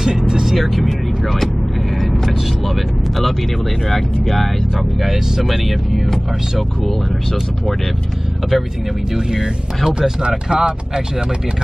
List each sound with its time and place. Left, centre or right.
0.3 s vehicle: centre
0.6 s speech: centre
3.9 s speech: centre
10.2 s speech: right